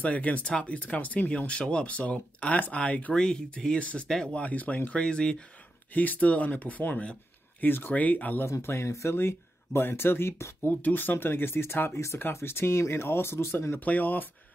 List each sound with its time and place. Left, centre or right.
0.0 s speech: left
1.5 s speech: left
3.2 s speech: centre
5.0 s speech: centre
5.9 s speech: left
7.9 s speech: left
8.5 s speech: left
9.1 s speech: left
10.7 s speech: left
12.4 s speech: left
13.7 s speech: left